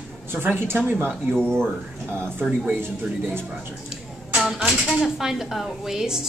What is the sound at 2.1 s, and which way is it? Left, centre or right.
Speech, right.